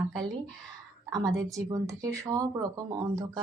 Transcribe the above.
কালী আমাদের জীবন থেকে সব রকম অন্ধকার।